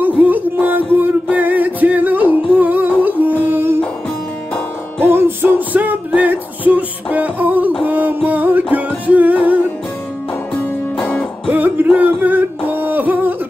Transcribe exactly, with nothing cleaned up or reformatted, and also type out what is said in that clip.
Ruhuma gurbetin olmuş. Olsun sabret, sus ve ağlama gözüm. Ömrümün baharı.